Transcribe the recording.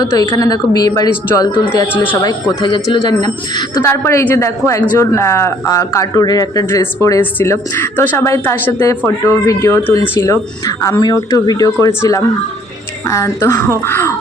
তো এখানে দেখো বিয়ে বাড়ির জল তুলতে যাচ্ছিলো সবাই, কোথায় যাচ্ছিলো জানি না। তো তারপরে এই যে দেখো একজন কার্টুনের একটা ড্রেস পরে এসেছিলো, তো সবাই তার সাথে ফটো ভিডিও তুলছিল, আমিও একটু ভিডিও করেছিলাম। তো।